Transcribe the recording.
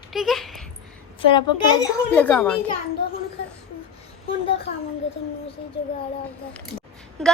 ٹھیک ہے، فیر آپاں پلگ لگاواں گے۔ جان دو، ہن دکھاواں گے تہانوں اسیں جگاڑ آپدا۔